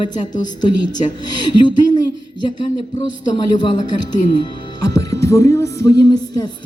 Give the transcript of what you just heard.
ХХ століття, людини, яка не просто малювала картини, а перетворила своє мистецтво.